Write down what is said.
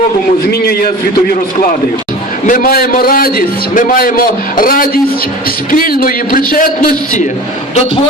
Робимо, змінює світові розклади. Ми маємо радість спільної причетності до творення.